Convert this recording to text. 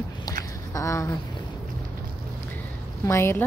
ማይ የለን።